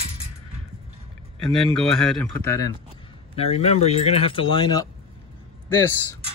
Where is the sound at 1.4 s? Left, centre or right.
Centre.